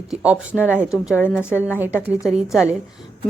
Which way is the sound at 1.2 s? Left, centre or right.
Centre.